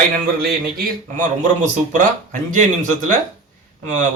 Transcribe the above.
Hi நண்பர்களே, இன்றைக்கி நம்ம ரொம்ப ரொம்ப சூப்பராக 5 நிமிஷத்தில் நம்ம.